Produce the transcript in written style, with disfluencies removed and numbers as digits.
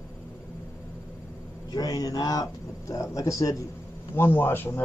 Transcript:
Draining out. But like I said, one wash will never.